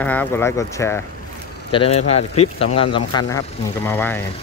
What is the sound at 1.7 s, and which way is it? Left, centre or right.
Speech, left.